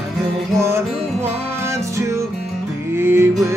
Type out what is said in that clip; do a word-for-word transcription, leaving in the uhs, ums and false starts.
I'm the one who wants to be with.